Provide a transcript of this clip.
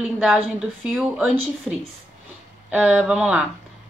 Blindagem do fio antifrizz. Vamos lá.